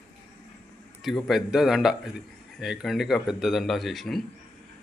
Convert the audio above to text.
ఇదిగో పెద్ద దండ, ఇది ఏకండిగా పెద్ద దండ చేసినాం.